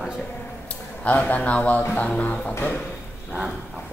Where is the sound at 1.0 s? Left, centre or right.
Left.